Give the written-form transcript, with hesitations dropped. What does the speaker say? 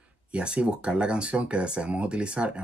y así buscar la canción que deseamos utilizar.